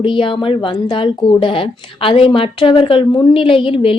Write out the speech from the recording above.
முடியாமல் வந்தால் கூட அதை மற்றவர்கள் முன்னிலையில்.